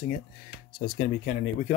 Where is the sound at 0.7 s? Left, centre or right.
Left.